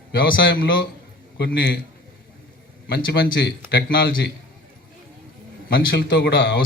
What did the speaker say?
వ్యవసాయంలో కొన్ని మంచి మంచి టెక్నాలజీ మనుషులతో కూడా.